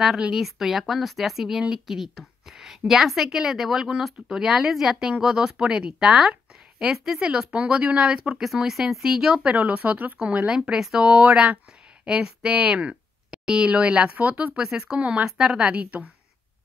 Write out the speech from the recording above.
Estar listo ya cuando esté así bien liquidito. Ya sé que les debo algunos tutoriales, ya tengo dos por editar. Este se los pongo de una vez porque es muy sencillo, pero los otros, como es la impresora, y lo de las fotos, pues es como más tardadito.